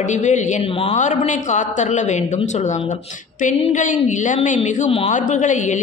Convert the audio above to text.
வடிவேல் என் மார்பினை காத்தருள வேண்டும் சொல்லுவாங்க. பெண்களின் இளமை மிகு மார்புகளை.